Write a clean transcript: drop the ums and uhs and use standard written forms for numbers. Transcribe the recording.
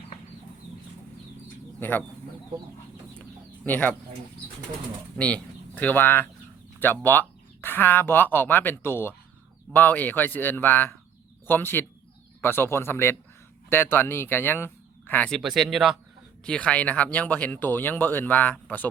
นี่ครับ นี่ครับ นี่ถือว่าจะเบาะถ้าเบาะออกมาเป็นตัว เบาเอค่อยสิเอิ้นว่าความคิดประสบผลสำเร็จ แต่ตอนนี้ก็ยัง50%อยู่เนาะที่ใครนะครับ ยังบ่เห็นตัวยังบ่เอิ้นว่าประสบ